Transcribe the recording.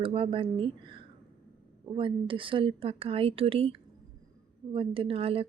ಬನ್ನಿ. ಒಂದು ಸ್ವಲ್ಪ ಕಾಯಿ ತುರಿ, ಒಂದು 4.